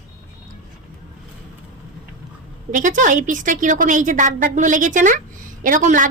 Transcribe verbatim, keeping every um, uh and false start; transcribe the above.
দেখেছো এই পিসটা কিরকম, এই যে দাগ দাগগুলো লেগেছে না, এরকম।